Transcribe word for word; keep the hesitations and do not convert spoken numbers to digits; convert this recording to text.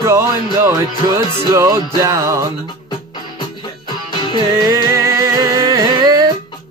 Going though it could slow down. Hey.